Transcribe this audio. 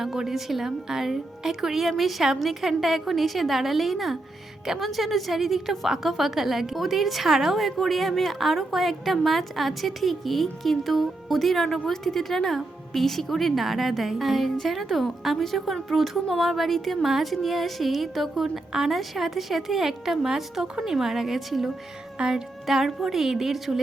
করেছিলাম। আর অ্যাকোয়ারিয়ামের সামনেখানটা এখন এসে দাঁড়ালেই না কেমন যেন চারিদিকটা ফাঁকা ফাঁকা লাগে। ওদের ছাড়াও অ্যাকোয়ারিয়ামে আরও কয়েকটা মাছ আছে ঠিকই, কিন্তু ওদের অনুপস্থিতিটা না বেশি করে নাড়া দেয়। আর জানো তো, আমি যখন প্রথম আমার বাড়িতে মাছ নিয়ে আসি তখন আনার সাথে সাথে একটা মাছ তখনই মারা গেছিলো। আর তারপরে এদের চলে।